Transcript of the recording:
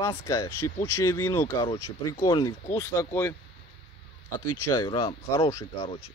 Шампанское, шипучее вино, короче. Прикольный вкус такой. Отвечаю, рам, хороший, короче.